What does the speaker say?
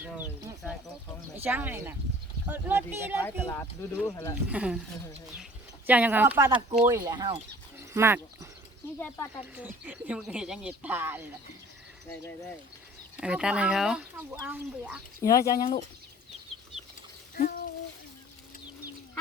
โดย ลูกชายของแม่ อีช่างนี่นะ โรตี โรตี ขายตลาดดูๆ หั่นล่ะ เจ้ายัง เอาปลาตะโกยแหละเฮา มัก มีแต่ปลาตะโกย นี่มึงเห็นยังเห็นตานี่นะ ได้ ได้ ได้ เออ ตัดให้เขา เฮาบ่เอา บ่อยาก เยอะ เจ้ายังลูก